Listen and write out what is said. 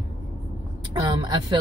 I feel